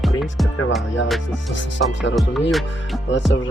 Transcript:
Українська крива, я сам це розумію, але це вже.